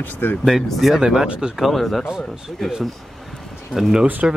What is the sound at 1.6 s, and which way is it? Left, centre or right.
Speech, centre.